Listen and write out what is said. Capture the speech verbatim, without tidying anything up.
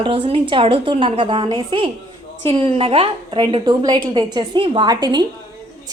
రోజుల నుంచి అడుగుతున్నాను కదా అనేసి చిన్నగా రెండు ట్యూబ్ లైట్లు తెచ్చేసి వాటిని.